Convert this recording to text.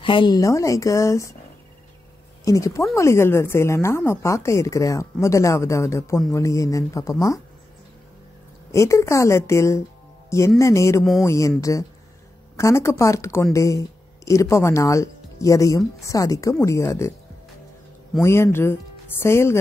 Hello likers, இன்னைக்கு பொன்மொழிகள் வரிசையில் நாம பார்க்க இருக்கிற முதலாவதாவது பொன்மொழி என்னன்னு பார்ப்போமா? எதிர்காலத்தில் என்ன நேருமோ என்று கணக்கு பார்த்து கொண்டே இருப்பவனால் எதையும் சாதிக்க முடியாது. முயன்று செயல்கள்.